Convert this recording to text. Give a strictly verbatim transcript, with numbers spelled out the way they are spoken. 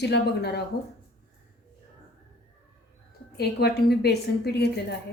चिला बघणार आहोत. एक वाटी मी बेसन पीठ घेतलेलं आहे.